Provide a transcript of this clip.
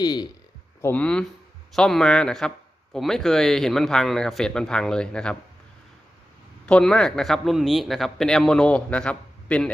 ผมซ่อมมานะครับ ผมไม่เคยเห็นมันพังนะครับ เฟสมันพังเลยนะครับ ทนมากนะครับรุ่นนี้นะครับ เป็นแอม mono นะครับ เป็น